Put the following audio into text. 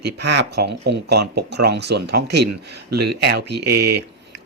ธิภาพขององค์กรปกครองส่วนท้องถิ่น หรือ LPA